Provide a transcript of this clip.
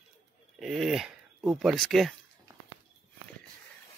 ये ऊपर इसके।